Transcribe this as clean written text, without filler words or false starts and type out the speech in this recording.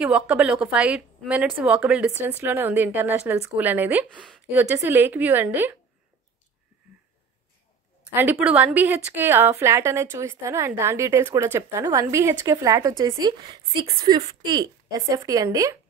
Walkable, ఒక 5 minutes walkable డిస్టెన్స్లోనే ఉంది international school అనేది. ఇది వచ్చేసి లేక్ వ్యూ అండి. అండ్ ఇప్పుడు 1 BHK flat అనేది చూపిస్తాను అండ్ దాని డీటెయిల్స్ కూడా చెప్తాను. 1 BHK flat వచ్చేసి 650 SFT అండి.